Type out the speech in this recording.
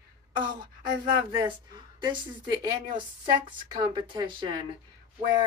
Oh, I love this. This is the annual sex competition where